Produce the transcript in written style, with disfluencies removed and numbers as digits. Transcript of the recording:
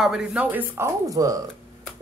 Already know it's over.